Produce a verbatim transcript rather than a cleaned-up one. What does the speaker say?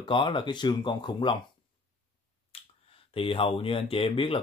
Có là cái xương con khủng long. Thì hầu như anh chị em biết là.